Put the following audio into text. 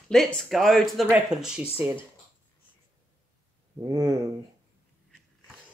Let's go to the rapids, she said.